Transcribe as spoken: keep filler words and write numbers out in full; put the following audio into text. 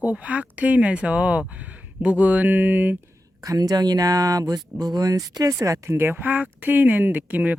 확 트이면서 묵은 감정이나 묵은 스트레스 같은 게 확 트이는 느낌을.